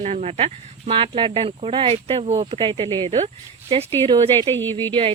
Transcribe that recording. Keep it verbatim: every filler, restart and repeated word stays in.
అనమాట. మాట్లాడడానికి కూడా అయితే ఓపిక అయితే లేదు. జస్ట్ ఈ రోజు అయితే ఈ వీడియో.